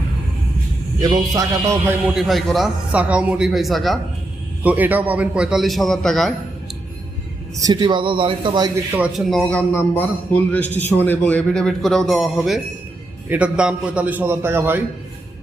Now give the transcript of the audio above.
এবং চাকাটাও ভাই মডিফাই করা, চাকাও মডিফাই চাকা। তো এটাও পাবেন 45,000 টাকায়। সিটি বাজাজ আরেকটা বাইক দেখতে পাচ্ছেন, নওগাঁ নাম্বার, ফুল রেজিস্ট্রেশন এবং এফিডেভিট করেও দেওয়া হবে। এটার দাম 45,000 টাকা ভাই।